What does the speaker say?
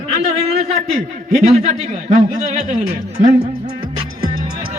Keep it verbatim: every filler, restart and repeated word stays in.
Under মানে চারটি, হিন্দিতে চারটি কয়। হ্যাঁ। বুঝা গেছে মনে। नहीं।